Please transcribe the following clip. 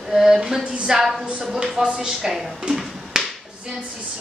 Aromatizar com o sabor que vocês queiram. 350.